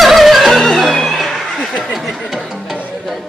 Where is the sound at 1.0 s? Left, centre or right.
Centre.